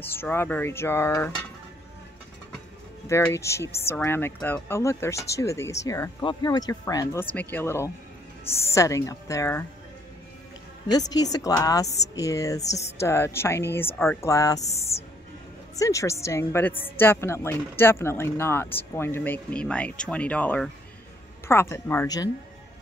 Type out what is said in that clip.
Strawberry jar. Very cheap ceramic though. Oh look, there's two of these here. Go up here with your friend. Let's make you a little setting up there. This piece of glass is just Chinese art glass. It's interesting, but it's definitely, definitely not going to make me my $20 profit margin.